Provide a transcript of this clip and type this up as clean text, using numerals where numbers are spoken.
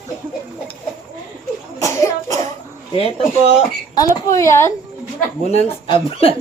Ito po. Ano po yan? Bunans,